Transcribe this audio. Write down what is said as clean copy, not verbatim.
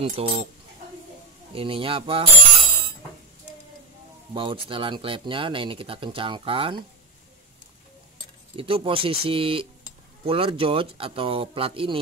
Untuk ininya apa, baut setelan klepnya. Nah, ini kita kencangkan. Itu posisi puller jauge atau plat ini.